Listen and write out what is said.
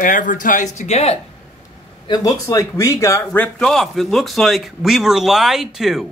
Advertised to get. It looks like we got ripped off. It looks like we were lied to.